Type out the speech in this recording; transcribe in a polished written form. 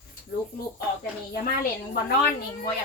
ลุกลุกออกจากนี่ อย่ามาเล่นบ่อนนอนนี่ บ่อยา